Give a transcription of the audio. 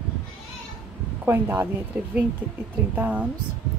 Com idade entre 20 e 30 anos.